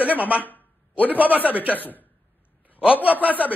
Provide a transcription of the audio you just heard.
Ne mama onipa ba sɛ betwɛ so. Ɔboa kwa sɛ.